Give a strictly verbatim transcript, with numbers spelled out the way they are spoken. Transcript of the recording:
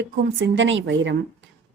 இருக்கும் சிந்தனை வைரம்.